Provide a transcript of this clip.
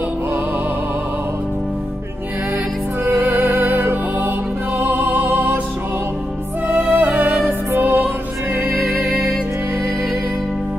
Nech celom našom zemskom žití.